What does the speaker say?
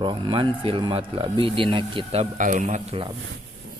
Rahman fil Matlabi dina kitab Al-Matlab.